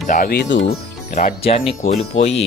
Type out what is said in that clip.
దావీదు రాజ్యాన్ని కోల్పోయి.